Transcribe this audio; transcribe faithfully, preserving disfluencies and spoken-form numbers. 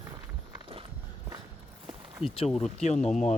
이쪽으로 뛰어넘어.